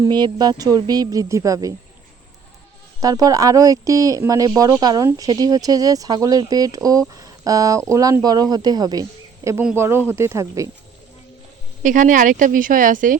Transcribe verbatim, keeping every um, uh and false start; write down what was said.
মেদ বা চর্বি বৃদ্ধি পাবে। তারপর আরও একটি মানে বড় কারণ, সেটি হচ্ছে যে ছাগলের পেট ও ওলান বড় হতে হবে এবং বড় হতে থাকবে। এখানে আরেকটা বিষয় আছে।